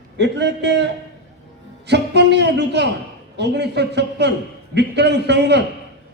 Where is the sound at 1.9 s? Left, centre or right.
Right.